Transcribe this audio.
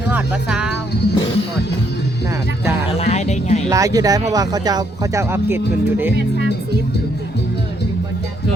ฮอดบ่ 20 ฮอด น่าจะ หลายได้ไง หลายอยู่ได้ เพราะว่าเขาเจ้าอัปเกรดขึ้นอยู่เด้ 30